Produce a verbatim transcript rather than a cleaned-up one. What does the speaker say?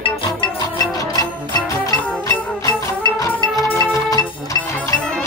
(no speech)